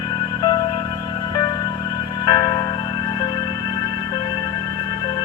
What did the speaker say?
(no speech)